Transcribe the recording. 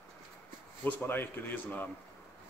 Muss man eigentlich gelesen haben.